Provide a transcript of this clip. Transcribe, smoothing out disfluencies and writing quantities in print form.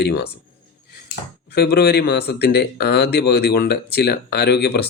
മാസം. ഫെബ്രുവരി മാസത്തിന്റെ ആദ്യ പകുതി കൊണ്ട് ചില ആരോഗ്യ പ്രശ്നങ്ങൾ.